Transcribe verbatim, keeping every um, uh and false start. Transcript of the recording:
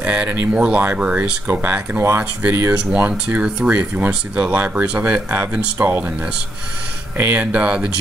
Add any more libraries. Go back and watch videos one, two, or three if you want to see the libraries I've, I've installed in this. And uh, the